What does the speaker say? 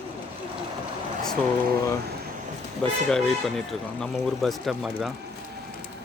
So பஸ்ஸுக்காக wait பண்ணிகிட்ருக்கோம். நம்ம ஊர் பஸ் ஸ்டாப் மாதிரி தான்.